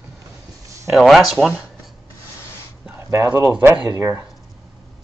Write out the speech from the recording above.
And the last one. Not a bad little vet hit here.